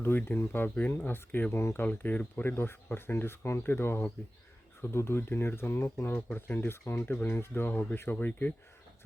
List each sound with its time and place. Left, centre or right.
0.0 s speech: left
7.1 s speech: left